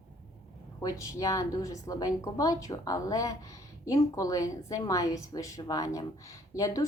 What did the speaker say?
Хоч я дуже слабенько бачу, але інколи займаюсь вишиванням. Я дуже